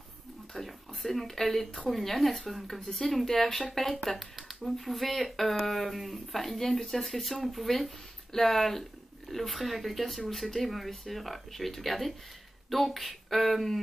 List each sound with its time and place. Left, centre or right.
0.6 s speech: centre